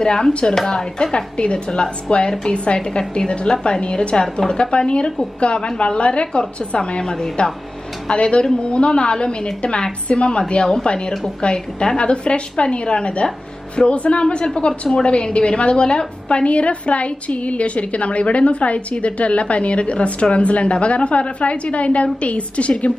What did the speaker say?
Gram ചെറുതായിട്ട് cut ചെയ്തിട്ടുള്ള square പീസായിട്ട് കട്ട് ചെയ്തിട്ടുള്ള പനീർ ചേർത്ത് കൊടുക്കുക. പനീർ കുക്കാവാൻ വളരെ കുറച്ച് സമയം മതി കേട്ടോ. അതായത് ഒരു 3-4 മിനിറ്റ് മാക്സിമം മതിയാവും പനീർ കുക്കായി കിട്ടാൻ. അത് ഫ്രഷ് പനീറാണിത്. ഫ്രോസൺ ആകുമ്പോൾ ചിലപ്പോൾ കുറച്ചും കൂടെ വേണ്ടി വരും. അതുപോലെ പനീർ ഫ്രൈ ചെയ്യില്ല ശരിക്കും, നമ്മൾ ഇവിടെ ഒന്നും ഫ്രൈ ചെയ്തിട്ടല്ല പനീർ റെസ്റ്റോറൻറ്റ്സിലുണ്ടാവുക. കാരണം ഫ്രൈ ചെയ്ത് അതിന്റെ ആ ഒരു ടേസ്റ്റ് ശരിക്കും